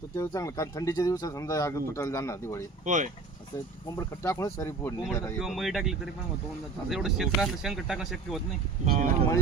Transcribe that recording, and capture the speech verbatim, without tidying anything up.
तर ते चांगलं, कारण थंडीच्या दिवसात समजा आग तुटायला जाणार दिवाळी. होय. असं कोंबड खत टाकूनच सरी फोडणी जरा कोंबड किंवा मळी टाकली तरी पण होतो, होऊन जातं. आता एवढं क्षेत्र असलं, शेणखत टाकणं शक्य होत नाही. मळी.